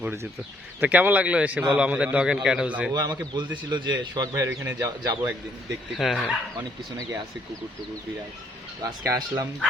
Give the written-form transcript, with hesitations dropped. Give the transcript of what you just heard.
পরিচিত। তো কেমন লাগলো এসে বলো আমাদের dog and cat হাউসে? ও আমাকে বলতেছিল যে সোহাগ ভাইয়ের ওইখানে যাবো একদিন দেখতে, হ্যাঁ হ্যাঁ অনেক কিছু নাকি আছে, কুকুর টুকুর বিড়াল। তো আজকে আসলাম।